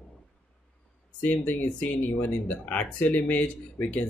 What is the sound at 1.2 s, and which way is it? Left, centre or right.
Speech, left.